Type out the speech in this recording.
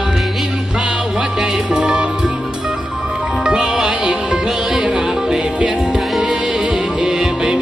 ได้ยินข่าวหัวใจผม เพราะว่าอินเคยรักได้เปลี่ยนใจ ไป